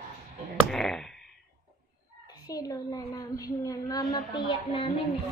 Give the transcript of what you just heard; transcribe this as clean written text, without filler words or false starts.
Kasi lola namin yun. Mama Pia namin eh.